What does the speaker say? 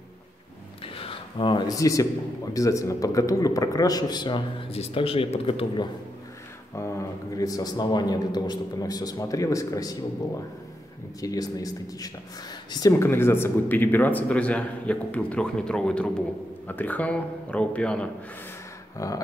Здесь я обязательно подготовлю, прокрашу все. Здесь также я подготовлю, как говорится, основание для того, чтобы оно все смотрелось, красиво было, интересно и эстетично. Система канализации будет перебираться, друзья. Я купил трехметровую трубу от Рехау, Раупиана.